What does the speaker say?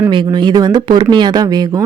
வேகணும். இது வந்து பொறுமையாக தான் வேகும்.